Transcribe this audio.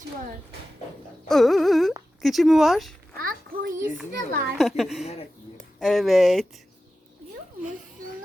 Var. Keçi mi var? Aa, kolyesi de var. Gezinerek yiyor. Evet. Biliyor musun?